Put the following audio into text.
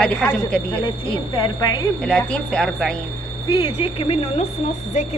هذه حجم كبير. 30 في 40. 30 في 40. في يجيك منه نص نص زي كذا.